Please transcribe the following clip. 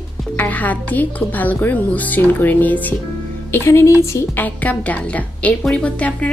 আর হাত দিয়ে খুব ভালো করে মসৃণ করে নিয়েছি। এখানে নিয়েছি 1 কাপ ডালডা। এর পরিবর্তে আপনারা